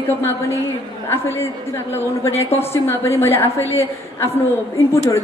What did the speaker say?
मेकअपमा पनि आफैले दिमाग लगाउनु पर्ने, कस्ट्युममा पनि मैले आफैले आफ्नो इनपुटहरू।